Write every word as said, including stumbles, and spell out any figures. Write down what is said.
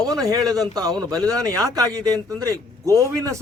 ಅವನು ಹೇಳಿದಂತ ಅವನು ಬಲಿದಾನ ಯಾಕಾಗಿದೆ ಅಂತಂದ್ರೆ ಗೋವಿನ.